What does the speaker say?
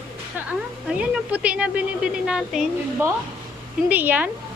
Saan? Ayan yung puti na binibili natin. Ba? Hindi yan?